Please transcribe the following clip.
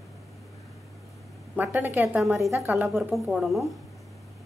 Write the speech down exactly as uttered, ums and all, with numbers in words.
மட்டனுக்கு ஏற்ற மாதிரி தான் கடலப்பருப்பும் போடணும்.